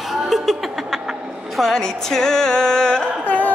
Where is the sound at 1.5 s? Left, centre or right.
Centre.